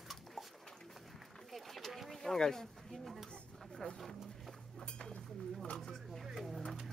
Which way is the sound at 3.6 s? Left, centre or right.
Centre.